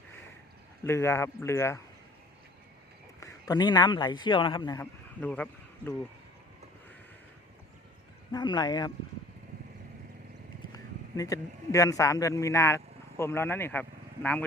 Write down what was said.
เรือครับเรือ ตอนนี้น้ำไหลเชี่ยวนะครับนะครับ ดูครับดู น้ำไหลครับ นี่จะเดือน3เดือนมีนาคมแล้วนะนี่ครับ น้ำก็